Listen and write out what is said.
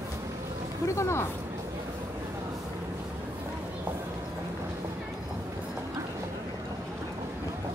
これかな。